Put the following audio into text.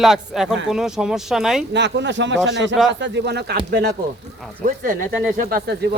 এখন কোনো সমস্যা নাই? না, কোনো সমস্যা নাই, এসব বাচ্চা জীবনে কাটবে না কো, বুঝছেন? এটা এসব বাচ্চা জীবন।